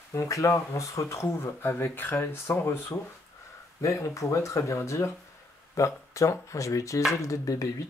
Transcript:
Donc là, on se retrouve avec Rey sans ressources, mais on pourrait très bien dire, ben tiens, je vais utiliser le dé de BB-8.